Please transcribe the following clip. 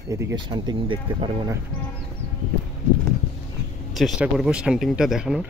এদিকে শান্টিং দেখতে পারবো না। চেষ্টা করব শান্টিংটা দেখানোর।